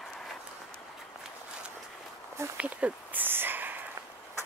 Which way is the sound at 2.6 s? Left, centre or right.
Right.